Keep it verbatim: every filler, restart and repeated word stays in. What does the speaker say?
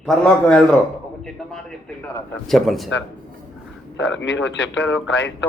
పరలోకం వెళ్ళరు. ఒక చిన్న మాట చెప్తుంటారా సార్? చెప్పండి సార్. సార్, మీరు చెప్పారు క్రైస్తవ.